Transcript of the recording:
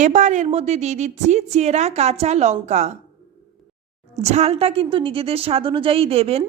এবার এর মধ্যে দিয়ে দিচ্ছি চেরা কাঁচা লঙ্কা। ঝালটা কিন্তু নিজেদের স্বাদ অনুযায়ী দেবেন।